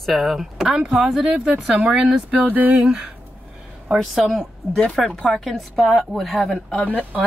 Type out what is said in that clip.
So I'm positive that somewhere in this building or some different parking spot would have an